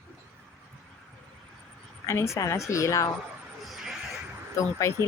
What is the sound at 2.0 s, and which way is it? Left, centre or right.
A woman's voice, left.